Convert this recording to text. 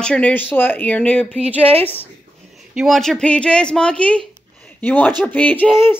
Your new sweat, your new PJs? You want your PJs, monkey? You want your PJs?